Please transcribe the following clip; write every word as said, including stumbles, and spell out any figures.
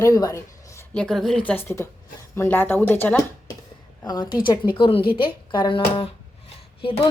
रविवार आहे, लेकरं घरीच असते. तर म्हणलं आता उद्याच्याला अं, ती चटणी करून घेते, कारण अं, हे दोन.